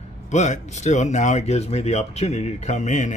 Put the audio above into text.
But still, now it gives me the opportunity to come in.